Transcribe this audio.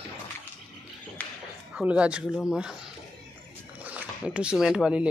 ফুল গাছগুলো আমার একটু সিমেন্ট বালি।